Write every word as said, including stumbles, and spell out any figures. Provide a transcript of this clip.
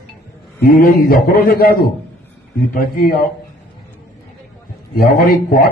ఇది ఇది ఒక్కరోజే కాదు, ఇది ప్రతి ఎవరి.